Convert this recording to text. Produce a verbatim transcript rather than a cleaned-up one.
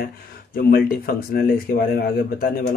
जो multi functional है, इसके बारे में आगे बताने वाला हूँ।